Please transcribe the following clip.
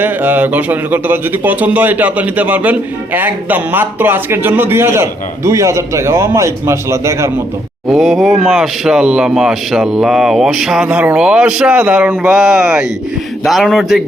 ঘর সংসার করতে পারেন। যদি পছন্দ হয় এটা আপনার নিতে পারবেন একদম মাত্র আজকের জন্য 2000, 2000 টাকা। ও মাইক মাশাআল্লাহ, দেখার মতো। ওহো মাশাআল্লাহ মাশাআল্লাহ, অসাধারণ অসাধারণ ভাই, দাঁড়ানোর যে।